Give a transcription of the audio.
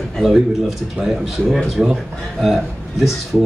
Although he would love to play it, I'm sure, as well. This is for